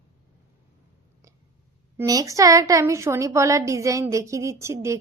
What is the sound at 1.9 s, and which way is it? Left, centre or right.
Speech, centre.